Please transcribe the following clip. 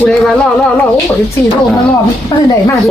ผู้ใดว่ารอรอรอ โอ้ เอฟซีโทรมารอ บ่ทันได้มา